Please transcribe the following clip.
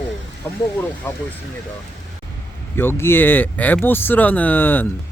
밥 먹으러 가고 있습니다. 여기에 에보스라는